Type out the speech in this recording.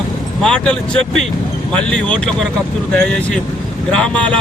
మాటలు చెప్పి మళ్ళీ ఓట్ల కొరకు అత్తులు. దయచేసి గ్రామాల.